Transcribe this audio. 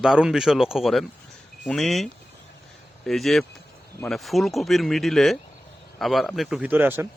দারুণ বিষয় লক্ষ্য করেন, উনি এই যে মানে ফুলকপির মিডিলে, আবার আপনি একটু ভিতরে আসেন।